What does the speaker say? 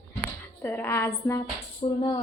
तर आज ना पूर्ण.